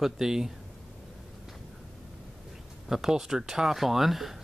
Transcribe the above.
Put the upholstered top on.